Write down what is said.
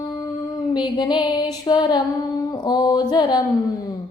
विघ्नेश्वरम् ओझरं.